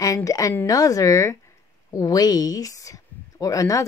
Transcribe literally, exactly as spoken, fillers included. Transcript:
And another ways or another